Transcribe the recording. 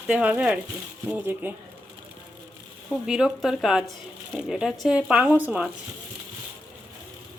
হবে আর কি নিজেকে, খুব বিরক্তর কাজ। এই যে এটা হচ্ছে পাঙস মাছ।